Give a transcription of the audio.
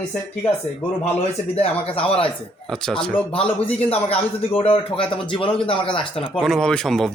ঠিক আছে, গরু ভালো হয়েছে বিদায় আমার কাছে আবার আইছে। আচ্ছা। আর লোক ভালো বুঝি কিন্তু আমাকে, আমি যদি গরুটা ঠকাইতাম আমার জীবনেও কিন্তু আমার কাছে আসতো না। কোনোভাবে সম্ভব।